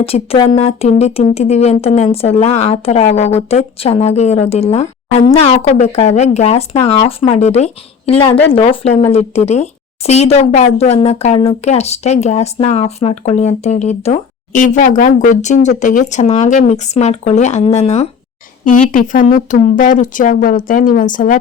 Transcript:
ಚಿತ್ರಾನ್ನ ತಿಂಡಿ ತಿಂತಿದೀವಿ ಅಂತ ಅನ್ಸಲ್ಲ, ಆ ಥರ ಆಗೋಗುತ್ತೆ, ಚೆನ್ನಾಗೇ ಇರೋದಿಲ್ಲ. ಅನ್ನ ಹಾಕೋಬೇಕಾದ್ರೆ ಗ್ಯಾಸ್ನ ಆಫ್ ಮಾಡಿರಿ, ಇಲ್ಲಾಂದ್ರೆ ಲೋ ಫ್ಲೇಮಲ್ಲಿ ಇಟ್ಟಿರಿ. ಸೀದೋಗ್ಬಾರ್ದು ಅನ್ನೋ ಕಾರಣಕ್ಕೆ ಅಷ್ಟೇ ಗ್ಯಾಸ್ನ ಆಫ್ ಮಾಡ್ಕೊಳ್ಳಿ ಅಂತ ಹೇಳಿದ್ದು. ಇವಾಗ ಗೊಜ್ಜಿನ ಜೊತೆಗೆ ಚೆನ್ನಾಗೆ ಮಿಕ್ಸ್ ಮಾಡ್ಕೊಳ್ಳಿ ಅನ್ನನ. ಈ ಟಿಫನ್ನು ತುಂಬ ರುಚಿಯಾಗಿ ಬರುತ್ತೆ, ನೀವೊಂದ್ಸಲ.